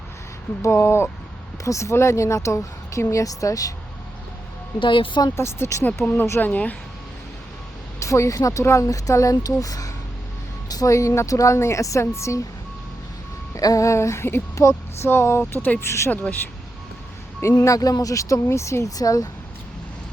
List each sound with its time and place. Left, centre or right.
0.6 s a woman's voice: left
5.3 s speech: left
6.0 s speech: left
7.9 s speech: left
8.6 s a woman's voice: left
13.6 s a woman's voice: left
15.8 s speech: left
16.0 s speech: left
17.5 s speech: left
18.9 s speech: left